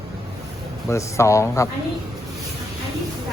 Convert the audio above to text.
เบอร์2ครับ